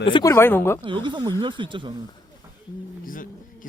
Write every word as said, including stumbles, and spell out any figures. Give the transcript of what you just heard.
여섯 골이 많이 넣은 거야? 여기서 뭐 입멸 수 있죠 저는. 기수.